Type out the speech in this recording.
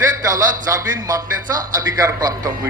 त्याला जामीन मागण्याचा अधिकार प्राप्त होईल.